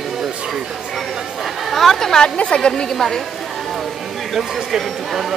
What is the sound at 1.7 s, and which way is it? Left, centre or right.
Speech, centre.